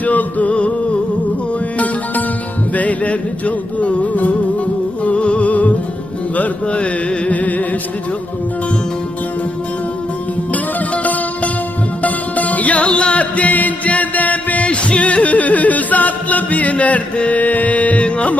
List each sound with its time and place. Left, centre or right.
0.0 s music: left
2.7 s music: left
10.5 s music: left